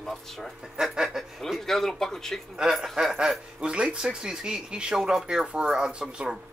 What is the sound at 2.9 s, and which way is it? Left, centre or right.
Speech, centre.